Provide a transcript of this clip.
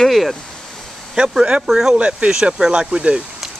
Head. Help her hold that fish up there like we do.